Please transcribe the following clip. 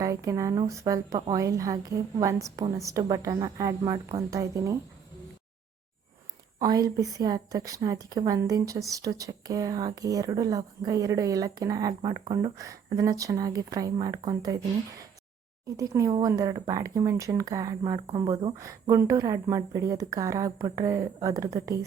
ಕಡಾಯಿಗೆ ನಾನು ಸ್ವಲ್ಪ ಆಯಿಲ್ ಹಾಗೆ 1 ಸ್ಪೂನಷ್ಟು ಬಟರ್ನ ಆ್ಯಡ್ ಮಾಡ್ಕೊತಾ ಇದ್ದೀನಿ. ಆಯಿಲ್ ಬಿಸಿ ಆದ ತಕ್ಷಣ ಅದಕ್ಕೆ 1 ಇಂಚಷ್ಟು ಚಕ್ಕೆ ಹಾಗೆ 2 ಲವಂಗ, 2 ಏಲಕ್ಕಿನ ಆ್ಯಡ್ ಮಾಡಿಕೊಂಡು ಅದನ್ನು ಚೆನ್ನಾಗಿ ಫ್ರೈ ಮಾಡ್ಕೊತಾ ಇದ್ದೀನಿ. ಇದಕ್ಕೆ ನೀವು ಒಂದೆರಡು ಬ್ಯಾಡಗಿ ಮೆಣಸಿನ್ಕಾಯಿ ಆ್ಯಡ್ ಮಾಡ್ಕೊಬೋದು. ಗುಂಟೂರು ಆ್ಯಡ್ ಮಾಡಬೇಡಿ, ಅದು ಖಾರ ಆಗಿಬಿಟ್ರೆ ಅದ್ರದ್ದು ಟೇಸ್ಟ್.